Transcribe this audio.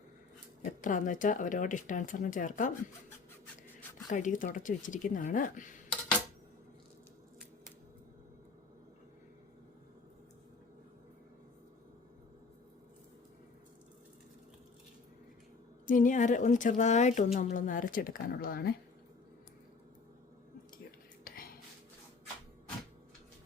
എത്രയാണെന്ന് വെച്ചാൽ അവരവരുടെ ഇഷ്ടാനുസരണം ചേർക്കാം. കഴുകി തുടച്ച് വെച്ചിരിക്കുന്നതാണ്. ഇനി ഒന്ന് ചെറുതായിട്ടൊന്ന് നമ്മളൊന്ന് അരച്ചെടുക്കാനുള്ളതാണ്.